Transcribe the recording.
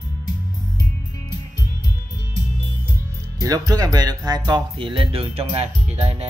Thì lúc trước em về được hai con thì lên đường trong ngày. Thì đây anh em.